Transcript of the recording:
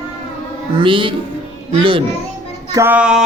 Mi lun.